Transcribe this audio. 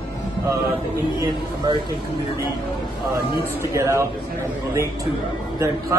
The Indian American community needs to get out and relate to the entire.